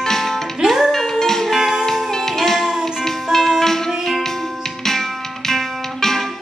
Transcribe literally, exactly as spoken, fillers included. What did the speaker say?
Blew away as the fall winds.